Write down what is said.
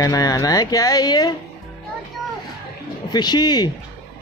अनाया क्या है ये? फिशी।